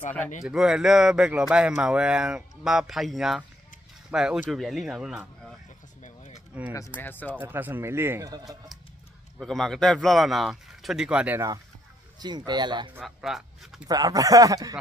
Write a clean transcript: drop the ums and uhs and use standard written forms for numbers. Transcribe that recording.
ယဘျိဟဲလၢဘဲကျိးဘၣ်ဟဲမၤဝဲ ဘၣ်ဖးယံၤညါ, ဘၣ်အိၣ်ကၠိပယၤလံနၤနီၤ, classmate လံ, ပကမၤကတၢၢ်ပျီလီၤနီၤ, ဆိဒံကွၢ်ဒဲးနီၤ, ဆံၣ်တဲယၤလဲၣ်, ပြးပြး.